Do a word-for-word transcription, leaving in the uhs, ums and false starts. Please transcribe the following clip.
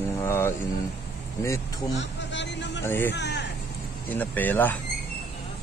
In minute thum ani hi in a pel a.